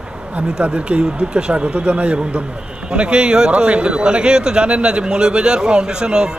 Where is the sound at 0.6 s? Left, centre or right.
Right.